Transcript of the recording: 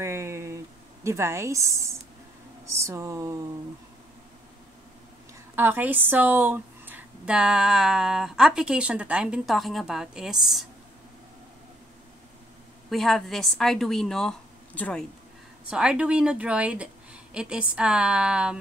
Device. So, okay, so the application that I've been talking about is we have this ArduinoDroid. So ArduinoDroid, it is